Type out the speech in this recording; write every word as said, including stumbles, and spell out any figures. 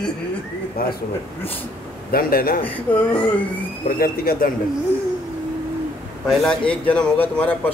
बात सुनो, दंड है ना, प्रकृति का दंड। पहला एक जन्म होगा तुम्हारा।